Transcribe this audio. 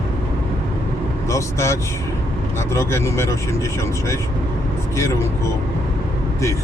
Dostać na drogę numer 86 w kierunku Tych.